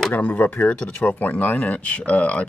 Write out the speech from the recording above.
We're going to move up here to the 12.9 inch.